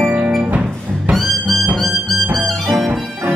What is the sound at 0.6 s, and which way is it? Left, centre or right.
Music, centre.